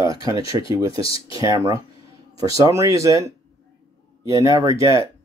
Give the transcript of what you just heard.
Kind of tricky with this camera. For some reason, you never get